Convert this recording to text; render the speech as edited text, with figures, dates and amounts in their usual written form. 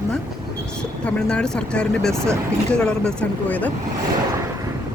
തമിഴ്നാട് സർക്കാരിന്റെ bus, pink colour ബസ്സാണ് പോയത്.